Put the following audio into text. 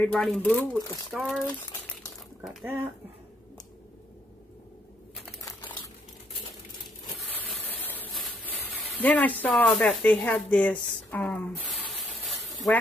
Red, White, and Blue with the stars. Got that. Then I saw that they had this